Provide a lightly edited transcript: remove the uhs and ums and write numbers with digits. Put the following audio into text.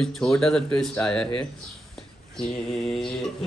छोटा सा ट्विस्ट आया है कि।